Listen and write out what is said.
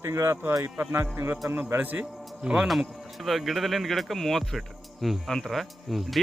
ತಿಂಗಳ ಅಥವಾ 24 ತಿಂಗಳ ತನಕ ಬೆಳೆಸಿ ಅವಾಗ ನಮಗೆ ಕೊಡ್ತಾರೆ. ಅದು ಗಿಡದಲ್ಲಿಂದ ಗಿಡಕ್ಕೆ 30 ಫೀಟ್ ಅಂತರ.